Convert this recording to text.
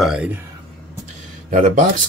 Now the box